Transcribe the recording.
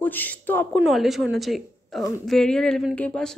कुछ तो आपको नॉलेज होना चाहिए। वेरियर एल्विन के पास।